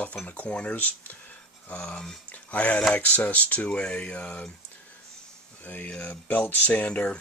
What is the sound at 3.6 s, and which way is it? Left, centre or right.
Speech, centre.